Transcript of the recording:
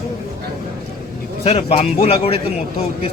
Sir, बांबू लागवडीचं मोठं.